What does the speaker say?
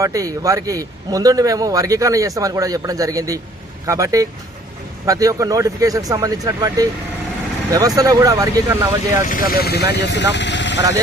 కాబట్టి వారికి ముందుండి మేము వర్గీకరణ చేస్తామని కూడా చెప్పడం జరిగింది. కాబట్టి ప్రతి ఒక్క నోటిఫికేషన్కి సంబంధించినటువంటి వ్యవస్థలో కూడా వర్గీకరణ అమలు చేయాల్సిందిగా మేము డిమాండ్ చేస్తున్నాం. మరి అదే.